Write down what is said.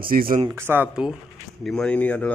Season ke-1, dimana ini adalah.